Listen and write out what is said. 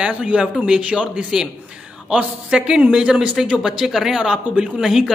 So you have to make sure the same. और second major mistake जो बच्चे कर रहे हैं और आपको बिल्कुल नहीं।